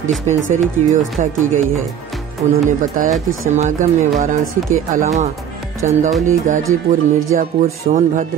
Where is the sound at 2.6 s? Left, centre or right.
Right.